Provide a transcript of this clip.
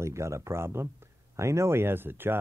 Got a problem. I know he has a job.